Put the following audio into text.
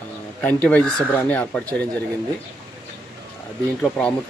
కంటి వైద్య శిబిరాన్ని ఏర్పాటు చేయడం జరిగింది. దీంట్లో ప్రాముఖ్యత.